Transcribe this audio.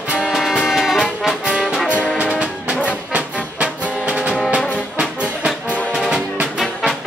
(no speech)